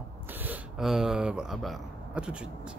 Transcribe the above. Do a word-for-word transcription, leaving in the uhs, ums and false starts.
Euh, voilà, bah, à tout de suite.